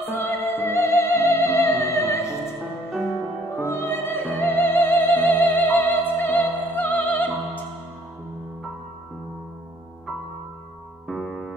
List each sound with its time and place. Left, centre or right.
0.0 s music: left
3.5 s music: left
11.1 s music: centre